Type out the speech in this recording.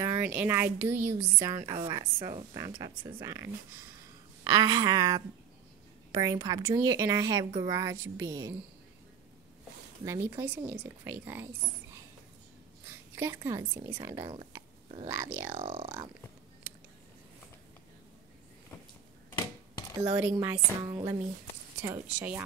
Zearn, and I do use Zearn a lot, so thumbs up to Zearn. I have BrainPop Junior, and I have GarageBand. Let me play some music for you guys. You guys can see me, so I don't love you. Loading my song. Let me show y'all.